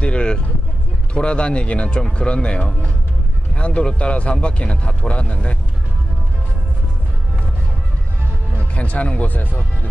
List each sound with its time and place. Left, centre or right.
0.0 s vehicle: left
1.1 s a man's voice: left
8.7 s a man's voice: left